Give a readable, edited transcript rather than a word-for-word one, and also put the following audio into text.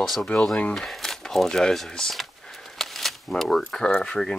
Also building, apologize, it's my work car friggin'